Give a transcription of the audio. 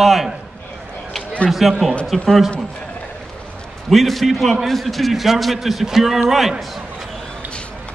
Life. Pretty simple. It's the first one. We the people have instituted government to secure our rights.